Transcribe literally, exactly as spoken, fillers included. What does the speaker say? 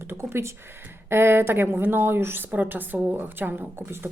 To kupić. E, tak jak mówię, no już sporo czasu chciałam kupić to.